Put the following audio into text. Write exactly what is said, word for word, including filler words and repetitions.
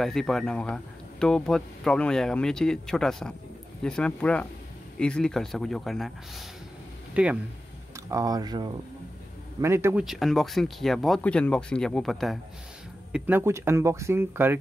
ऐसे ही पकड़ना होगा तो बहुत प्रॉब्लम हो जाएगा। मुझे चाहिए छोटा सा, जिससे मैं पूरा ईजिली कर सकूँ जो करना है, ठीक है। और मैंने इतना कुछ अनबॉक्सिंग किया, बहुत कुछ अनबॉक्सिंग किया, आपको पता है, इतना कुछ अनबॉक्सिंग कर।